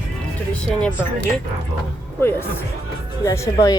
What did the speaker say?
Który się nie boi. O Jezu, ja się boję.